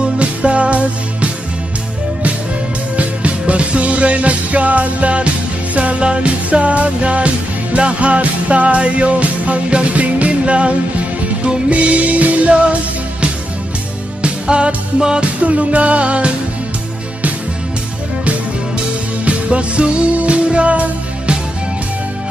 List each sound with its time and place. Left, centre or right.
0.2 s music: right
3.0 s music: right
14.2 s music: right
15.4 s music: right
19.2 s music: right